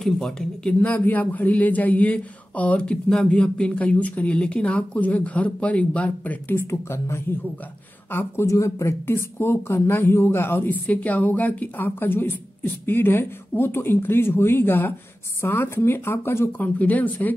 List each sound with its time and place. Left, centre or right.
0.0 s speech: centre
0.8 s speech: left
2.9 s speech: centre
6.5 s speech: left
8.1 s speech: left
8.5 s speech: left
9.0 s speech: left
16.5 s speech: left